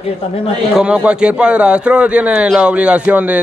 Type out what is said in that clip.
Como cualquier padrastro tiene la obligación de